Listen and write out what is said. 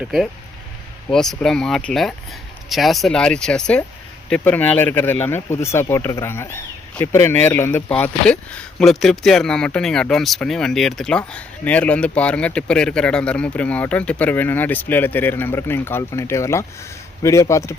இருக்குது. ஓசு கூட மாட்டல. Chase, lorry chase, tipper மேலே இருக்கிறது எல்லாமே புதுசாக போட்டிருக்கிறாங்க. டிப்பரை நேரில் வந்து பார்த்துட்டு உங்களுக்கு திருப்தியாக இருந்தால் மட்டும் நீங்கள் அட்வான்ஸ் பண்ணி வண்டி எடுத்துக்கலாம். நேரில் வந்து பாருங்கள். டிப்பர் இருக்கிற இடம் தருமபுரி மாவட்டம். டிப்பர் வேணும்னா டிஸ்பிளேல தெரியிற நம்பருக்கு நீங்கள் கால் பண்ணிகிட்டே வரலாம். வீடியோ பார்த்துட்டு.